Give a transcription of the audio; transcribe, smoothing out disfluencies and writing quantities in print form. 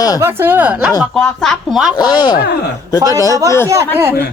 บ่ซื้อ ลาวมากอกซับหัวข่อย เออ เป็นจังได๋ ข่อยก็บ่เครียด เออ